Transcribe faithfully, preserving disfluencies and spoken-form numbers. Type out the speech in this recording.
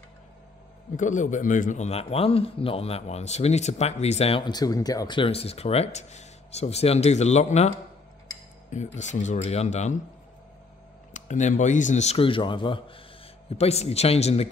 We've got a little bit of movement on that one, not on that one. So we need to back these out until we can get our clearances correct. So obviously undo the lock nut. This one's already undone. And then by using a screwdriver, you're basically changing the